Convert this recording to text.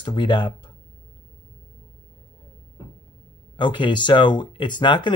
The Weed app. Okay, so it's not going to